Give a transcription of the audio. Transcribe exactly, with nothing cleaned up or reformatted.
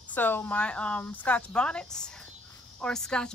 So my um, Scotch bonnets or Scotch